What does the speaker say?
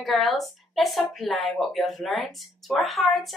Girls, let's apply what we have learned to our hearts.